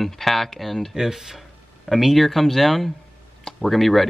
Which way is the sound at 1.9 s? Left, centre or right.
Centre.